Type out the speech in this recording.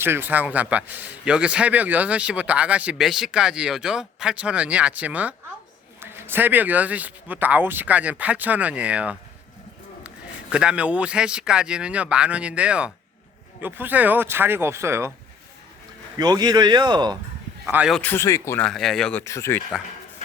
764038. 여기 새벽 6시부터 아가씨 몇 시까지요죠? 8,000원이 아침은? 새벽 6시부터 9시까지는 8,000원이에요. 그 다음에 오후 3시까지는요, 10,000원인데요. 요 보세요. 자리가 없어요. 여기를요. 아, 여기 주소 있구나. 예, 여기 주소 있다.